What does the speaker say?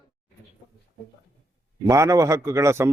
ಮಾನವ ಹಕ್ಕುಗಳ.